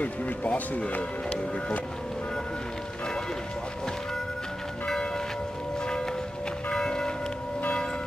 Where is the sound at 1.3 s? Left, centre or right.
Left.